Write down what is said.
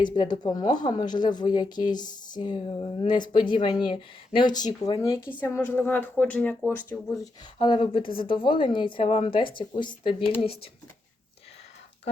Буде допомога, можливо, якісь несподівані, неочікувані якісь, можливо, надходження коштів будуть, але ви будете задоволені, і це вам дасть якусь стабільність.